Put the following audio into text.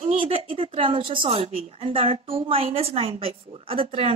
ഇനി ഇത് എത്രയാണെന്ന് വെച്ചാൽ സോൾവ് ചെയ്യുക. എന്താണ് 2 - 9/4? അത് എത്രയാണ്?